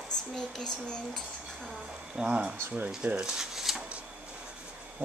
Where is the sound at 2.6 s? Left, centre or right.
Right.